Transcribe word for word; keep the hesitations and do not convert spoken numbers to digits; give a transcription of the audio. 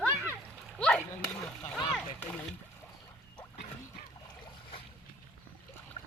เฮ้ย เรื่องนี้เหมือนใส่